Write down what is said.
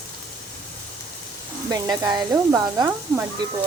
బెండకాయలు బాగా మగ్గిపోవాలి.